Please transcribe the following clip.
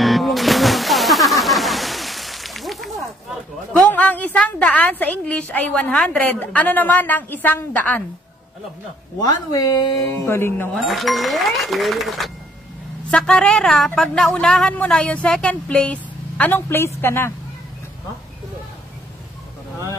Kung ang 100 sa English ay 100, ano naman ang 100? One way. Galing naman. Sa karera, pag naunahan mo na yung second place, anong place ka na?